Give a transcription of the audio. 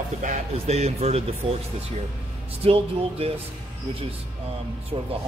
Off the bat is they inverted the forks this year. Still dual disc, which is sort of the